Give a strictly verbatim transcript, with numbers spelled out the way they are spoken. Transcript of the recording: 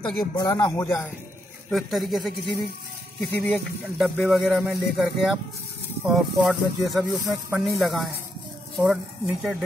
तक ये बड़ा ना हो जाए तो इस तरीके से किसी भी किसी भी एक डब्बे वगैरह में लेकर के आप और पॉट में जैसा भी उसमें एक पन्नी लगाएं और नीचे।